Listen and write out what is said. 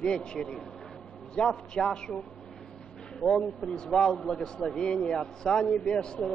Вечери. Взяв чашу, он призвал благословение Отца Небесного.